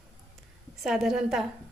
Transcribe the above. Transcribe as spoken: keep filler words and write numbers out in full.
साधारणतः.